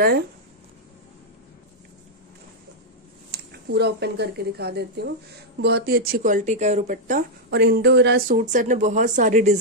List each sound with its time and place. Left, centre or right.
3.3 s speech: right